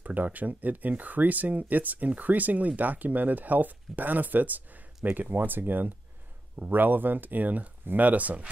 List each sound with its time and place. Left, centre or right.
0.0 s speech: right